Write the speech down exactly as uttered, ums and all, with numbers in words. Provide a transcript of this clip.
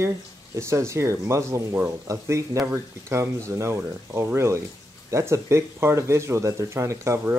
It says here, Muslim world, a thief never becomes an owner. Oh, really? That's a big part of Israel that they're trying to cover.